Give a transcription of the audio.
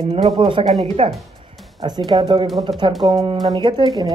No lo puedo sacar ni quitar. Así que ahora tengo que contactar con un amiguete que me